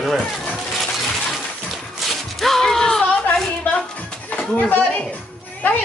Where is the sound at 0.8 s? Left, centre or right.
Centre.